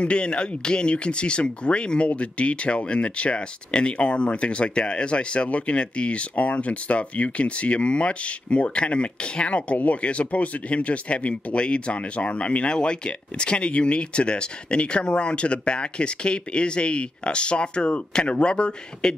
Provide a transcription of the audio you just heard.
In again, you can see some great molded detail in the chest and the armor and things like that. As I said, looking at these arms and stuff, you can see a much more kind of mechanical look as opposed to him just having blades on his arm. I mean, I like it. It's kind of unique to this. Then you come around to the back. His cape is a softer kind of rubber. It